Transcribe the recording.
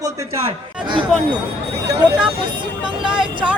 বলতে চাই। বিপন্ন গোটা পশ্চিমবাংলায় 4।